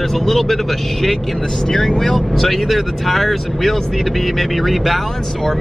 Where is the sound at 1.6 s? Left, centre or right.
Centre.